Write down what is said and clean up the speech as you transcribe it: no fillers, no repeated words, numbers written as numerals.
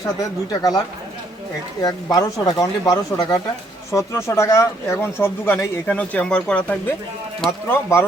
সাথে দুইটা কালার, এক 1200 টাকা, অনলি 1200 টাকাটা। 1700 টাকা এখন সব দোকানেই। এখানেও চেম্বার করা থাকবে, মাত্র 12।